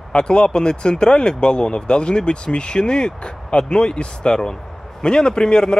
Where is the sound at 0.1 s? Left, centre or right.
Left.